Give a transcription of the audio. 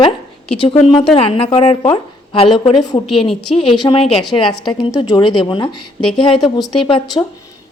এবার কিছুক্ষণ মতো রান্না করার পর ভালো করে ফুটিয়ে নিচ্ছি। এই সময় গ্যাসের আঁচটা কিন্তু জোরে দেবো না, দেখে হয়তো বুঝতেই পারছো।